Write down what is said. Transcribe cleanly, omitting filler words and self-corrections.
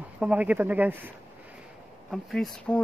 Kung makikita nyo guys, ang peaceful.